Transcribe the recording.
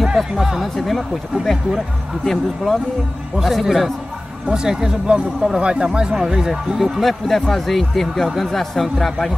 O próximo final de semana ser a mesma coisa, cobertura em termos dos blogs e da segurança. Com certeza o Blog do Cobra vai estar mais uma vez aqui. Porque o que nós puder fazer em termos de organização, de trabalho, a gente